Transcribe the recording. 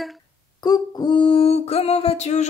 Coucou, comment vas-tu aujourd'hui?